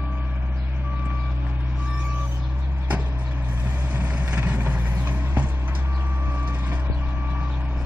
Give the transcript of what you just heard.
(no speech)